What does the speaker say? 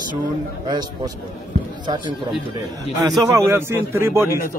Soon as possible, starting from today. So far we have seen three bodies.